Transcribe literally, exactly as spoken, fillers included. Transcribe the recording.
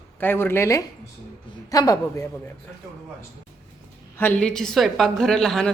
काय उरलेले? थांबा, बघूया बघूया. हल्लीची स्वयंपाकघरं लहान.